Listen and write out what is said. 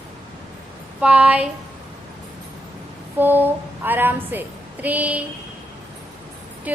5, 4, आराम से, 3, 2.